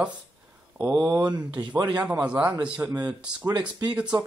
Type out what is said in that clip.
Und ich wollte euch einfach mal sagen, dass ich heute mit Skrillex P gezockt